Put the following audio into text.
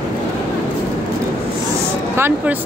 Kanpur.